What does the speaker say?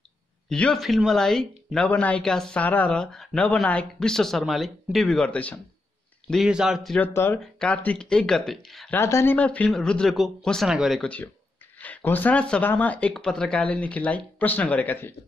यो फिल्मलाई नवनायिका सारा र नवनायक विश्व शर्माले डेब्यू गर्दैछन्। 2073 कार्तिक 1 गते राजधानीमा फिल्म रुद्रको घोषणा गरेको थियो। घोषणा सभामा एक पत्रकारले निखिललाई प्रश्न गरेका थिए।